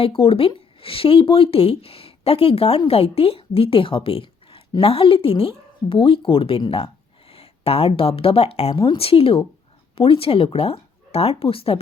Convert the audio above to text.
করবেন সেই বইতেই তাকে গান গাইতে দিতে হবে, নাহলে তিনি বই করবেন না। তার দবদবা এমন ছিল, পরিচালকরা তার প্রস্তাবে।